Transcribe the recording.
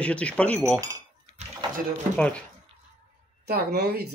Się coś paliło. Gdzie dokładnie? Patrz. Tak, no widzę.